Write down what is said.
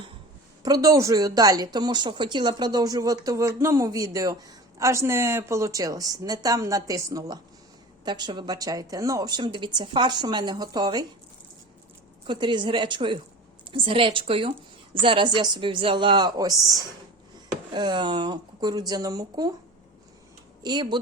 Продовжую далі, тому що хотіла продовжувати в одному відео, аж не вийшло. Не там натиснула. Так що вибачайте. Ну, в общем, дивіться, фарш у мене готовий, котрий з гречкою. З гречкою. Зараз я собі взяла ось кукурудзяну муку і буду.